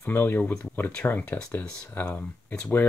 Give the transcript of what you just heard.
Familiar with what a Turing test is. It's where